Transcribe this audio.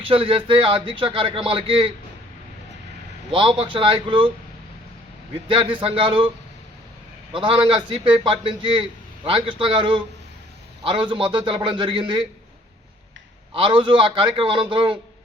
దీక్షలు చేస్తే ఆ దీక్ష కార్యక్రమాలకి వామపక్ష నాయకులు, విద్యార్థి సంఘాలు, ప్రధానంగా సిపిఐ పార్టీ నుంచి రామకృష్ణ గారు ఆ రోజు మద్దతు తెలపడం జరిగింది. ఆ రోజు ఆ కార్యక్రమం అనంతరం.